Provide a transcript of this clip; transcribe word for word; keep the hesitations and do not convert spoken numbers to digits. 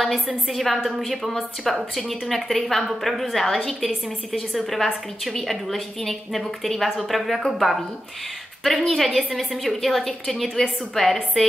Myslím si, že vám to může pomoct třeba u předmětů, na kterých vám opravdu záleží, který si myslíte, že jsou pro vás klíčový a důležitý, nebo který vás opravdu jako baví. V první řadě si myslím, že u těchto těch předmětů je super si